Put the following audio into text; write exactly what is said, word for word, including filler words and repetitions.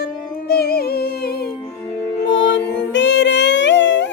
মন্দিরে।